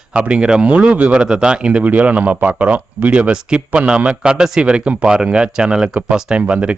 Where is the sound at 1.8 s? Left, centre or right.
Right.